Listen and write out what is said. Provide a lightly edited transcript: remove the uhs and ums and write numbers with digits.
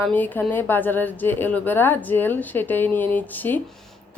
আমি এখানে বাজারের যে aloe vera gel সেটাই নিয়ে নিচ্ছি।